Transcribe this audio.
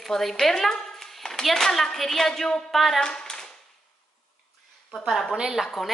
Podéis verlas. Y estas las quería yo para ponerlas con